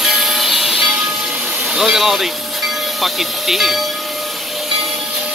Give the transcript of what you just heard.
Look at all these fucking steam.